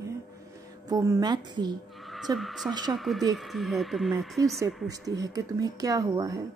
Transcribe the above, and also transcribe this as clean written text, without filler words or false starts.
वो मैथिली जब साशा को देखती है तो मैथिली उससे पूछती है कि तुम्हें क्या हुआ है।